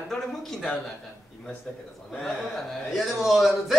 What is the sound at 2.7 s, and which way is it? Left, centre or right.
A man's voice, centre.